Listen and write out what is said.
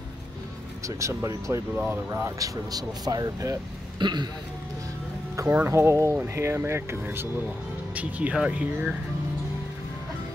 Looks like somebody played with all the rocks for this little fire pit. Cornhole and hammock, and there's a little tiki hut here.